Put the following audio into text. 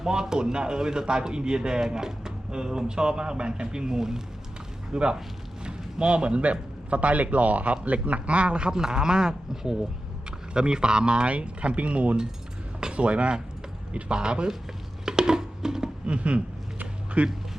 หม้อตุ๋นนะเออเป็นสไตล์พวกอินเดียแดงอ่ะเออผมชอบมากแบรนด์ Camping Moon คือแบบ หม้อเหมือนแบบสไตล์เหล็กหล่อครับ เหล็กหนักมากนะครับ หนามากโอ้โห แล้วมีฝาไม้ Camping Moon สวยมากปิดฝาปุ๊บ อือหือ คือ